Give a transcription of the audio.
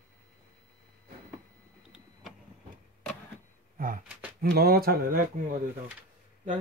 啊，咁攞咗出嚟咧，咁我哋就。